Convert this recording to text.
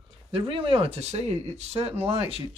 They're really hard to see. It's certain lights, you